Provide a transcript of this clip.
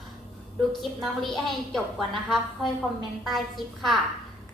ดูคลิปน้องลิให้จบก่อนนะคะ ค่อยคอมเมนต์ใต้คลิปค่ะ